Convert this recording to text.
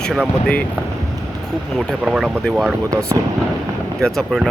प्रदूषणामध्ये खूप मोठ्या प्रमाणामध्ये वाढ होत असून त्याचा परिणाम.